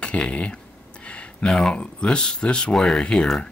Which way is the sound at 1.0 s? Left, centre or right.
Left.